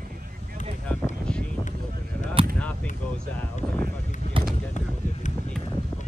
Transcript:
They have a machine to open it up. Nothing goes out. You fucking get it with the.